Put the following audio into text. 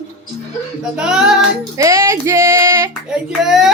দাদাই। এই যে। এই যে।